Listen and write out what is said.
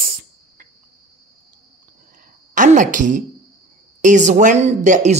Anarchy is when there is